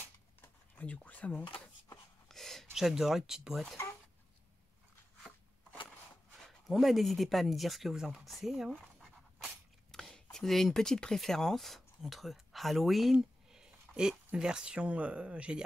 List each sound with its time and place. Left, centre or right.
0.7 s speech: left
2.2 s a sound: centre
2.7 s speech: centre
6.7 s speech: centre
9.8 s a sound: centre
10.3 s speech: centre